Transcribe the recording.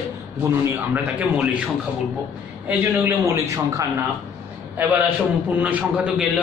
গুণনীয়, আমরা তাকে মৌলিক সংখ্যা বলবো। এই জন্য এগুলো মৌলিক সংখ্যা না। এবার আসো পূর্ণ সংখ্যা তো গেল।